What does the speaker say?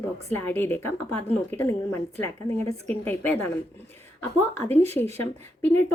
ബോക്സിൽ ആഡ് ചെയ്തേക്കാം. അപ്പോൾ അത് നോക്കിയിട്ട് നിങ്ങൾ മനസ്സിലാക്കാം നിങ്ങളുടെ സ്കിൻ ടൈപ്പ് ഏതാണെന്ന്. അപ്പോൾ അതിനുശേഷം പിന്നെ.